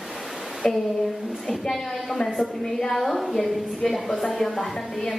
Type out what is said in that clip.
Este año él comenzó primer grado y al principio las cosas iban bastante bien.